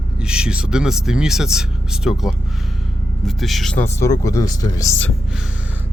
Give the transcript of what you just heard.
І 6, 11 місяць, стекла. 2016 року, 11 місяць.